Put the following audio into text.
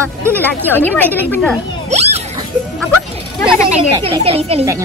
Dia lelaki tau. Ini bag dia lagi penuh. Apa? Cuba sekali, sekali, sekali, sekali.